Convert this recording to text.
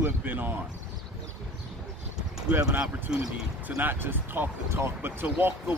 Have been on. You have an opportunity to not just talk the talk, but to walk the